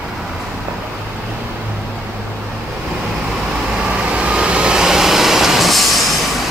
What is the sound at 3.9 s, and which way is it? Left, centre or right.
Vehicle, centre.